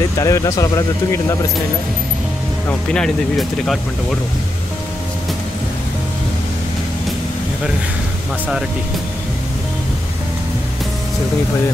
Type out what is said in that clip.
தலைவர் தான் சொல்ல போகிறாரு, தூங்கிட்டு இருந்தால் பிரச்சனை இல்லை. நம்ம பின்னாடி இருந்து வீடியோ எடுத்துகிட்டு கவர் பண்ணிட்டு ஓடுறோம். பாருங்க மசாரட்டி. சரி, இப்போ.